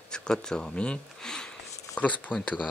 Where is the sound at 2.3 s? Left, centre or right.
Centre.